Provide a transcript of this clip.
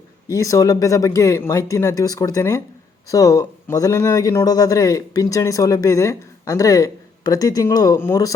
ಈ ಸೌಲಭ್ಯದ ಬಗ್ಗೆ ಮಾಹಿತಿನ ತಿಳಿಸ್ಕೊಡ್ತೇನೆ. ಸೊ ಮೊದಲನೇದಾಗಿ ನೋಡೋದಾದರೆ ಪಿಂಚಣಿ ಸೌಲಭ್ಯ ಇದೆ. ಅಂದರೆ ಪ್ರತಿ ತಿಂಗಳು 3.